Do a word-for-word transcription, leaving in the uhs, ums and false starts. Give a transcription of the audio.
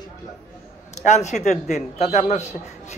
এখন শীতের দিন, তাতে আপনার।